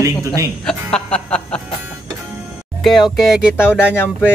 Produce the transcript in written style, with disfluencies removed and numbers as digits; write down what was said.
Link tuh nih. Oke, kita udah nyampe.